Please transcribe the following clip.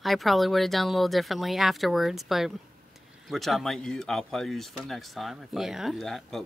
I probably would have done a little differently afterwards, but... Which I might use, I'll probably use for next time if I do that. But